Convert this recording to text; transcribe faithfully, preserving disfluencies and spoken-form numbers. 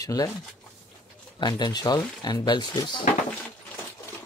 Pant and shawl and bell sleeves.